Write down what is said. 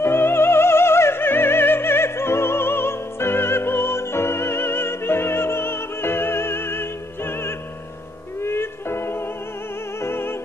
Oj, żywne słońce po niebie łabędzie i tam.